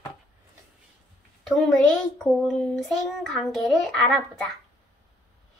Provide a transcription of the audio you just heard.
동물의 공생관계를 알아보자.